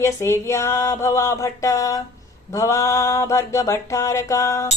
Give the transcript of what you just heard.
Seviyan భవా Bhatta భవాభర్గ భట్టారక.